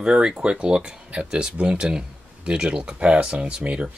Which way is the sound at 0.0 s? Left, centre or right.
Centre.